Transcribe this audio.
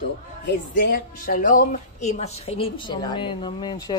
הסדר שלום עם השכנים שלנו. אמן, אמן.